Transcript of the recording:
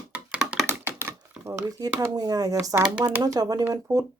ก็วิธีทำง่ายๆจะ3 วันเนาะจ้ะวันนี้วันพุธ